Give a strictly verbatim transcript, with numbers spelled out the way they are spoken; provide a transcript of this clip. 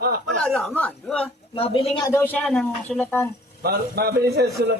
Wala naman, di ba? Mabili nga daw siya ng sulatan. Mabilis sa sulat.